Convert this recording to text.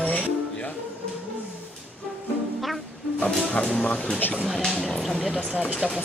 Ja. Avocado Maki Chicken. Guck mal, der flambiert das da. Ich glaube, das